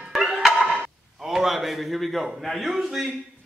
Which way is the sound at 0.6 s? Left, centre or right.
Right.